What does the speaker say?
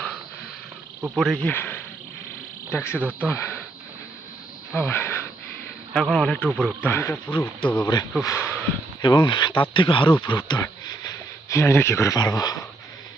উপরে গিয়ে ট্যাক্সি ধরতে হবে। আবার এখন অনেকটা উপরে উঠতে হবে, এটা পুরো উঠতে হবে উপরে। উফ, এবং তার থেকে আরও উপরে উঠতে হবে। জানি না কী করে পারবো।